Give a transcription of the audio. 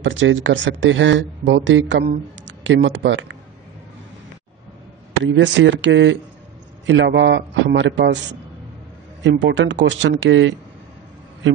Purchase कर सकते हैं बहुत ही कम कीमत पर। प्रीवियस ईयर के अलावा हमारे पास इम्पोर्टेंट क्वेश्चन के।